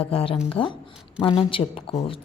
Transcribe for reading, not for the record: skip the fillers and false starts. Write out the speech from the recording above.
మనం చెప్పుకోవచ్చు.